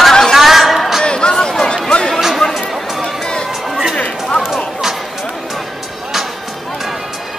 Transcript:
바랍니다.